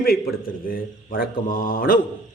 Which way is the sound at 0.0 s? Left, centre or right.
Left.